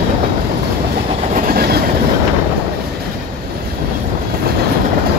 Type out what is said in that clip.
(no speech)